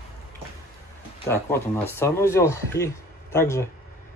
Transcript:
Так, вот у нас санузел. И также